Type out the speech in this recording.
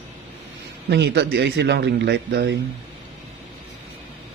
Nangita diay silang ring light dahil.